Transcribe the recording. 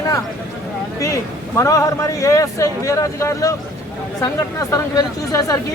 P Manohar మరియు ASI Veerraju గారు సంఘటనా స్థలానికి వెళ్ళి చూసేసరికి.